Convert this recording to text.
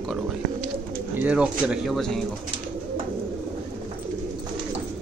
करो भाई, ये रोक के रखियो बस यहीं को।